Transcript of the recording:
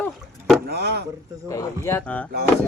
Na. Kayat. Ha?